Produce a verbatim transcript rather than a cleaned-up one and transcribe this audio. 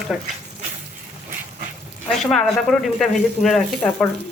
অনেক সময় আলাদা করেও ডিমটা ভেজে তুলে রাখি, তারপর।